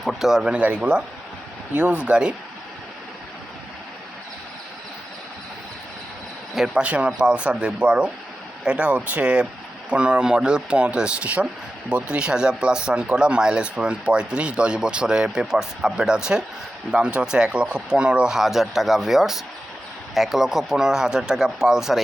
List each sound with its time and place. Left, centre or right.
0.0 s speech: centre
6.5 s a man's voice: centre
6.8 s speech: centre